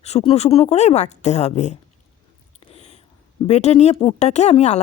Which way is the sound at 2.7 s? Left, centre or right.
Centre.